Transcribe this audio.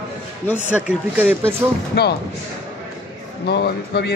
¿No se sacrifica de peso? No, no, va bien.